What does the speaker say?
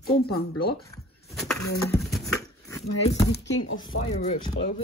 Compound blok. Hoe heet die? King of Fireworks, geloof.